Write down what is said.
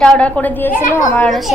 Order করে দিয়েছিল আমার।